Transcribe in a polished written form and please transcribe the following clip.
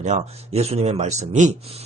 예수님의 말씀이.